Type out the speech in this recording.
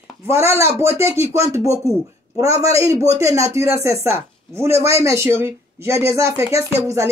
Voilà la beauté qui compte beaucoup. Pour avoir une beauté naturelle, c'est ça. Vous le voyez, mes chéris, j'ai déjà fait. Qu'est-ce que vous allez